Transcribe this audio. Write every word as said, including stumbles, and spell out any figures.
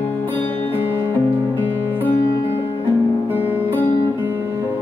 (no speech)